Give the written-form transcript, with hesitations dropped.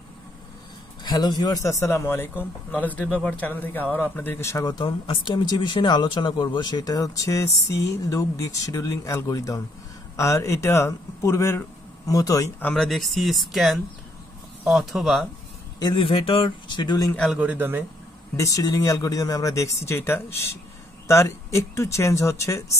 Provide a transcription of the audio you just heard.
Hello viewers, আসসালামু আলাইকুম। Knowledge developer channel থেকে আবারও আপনাদেরকে স্বাগতম। আজকে আমি যে বিষয় নিয়ে আলোচনা করব সেটা হচ্ছে C look disk scheduling algorithm. আর এটা পূর্বের মতোই আমরা দেখছি স্ক্যান অথবা এলিভেটর শিডিউলিং অ্যালগোরিদমে, ডিস্ক শিডিউলিং অ্যালগোরিদমে আমরা দেখছি যে এটা তার একটু চেঞ্জ হচ্ছে।